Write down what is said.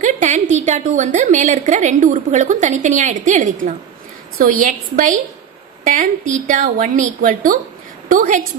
Tan theta 2 வந்து மேலே இருக்கிற ரெண்டு உறுப்புகளுக்கும் தனித்தனியாக எடுத்து எழுதிக்கலாம். So x by tan theta 1 equal to 2h.